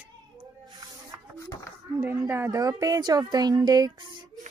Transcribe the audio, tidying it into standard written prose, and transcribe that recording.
Then the other page of the index.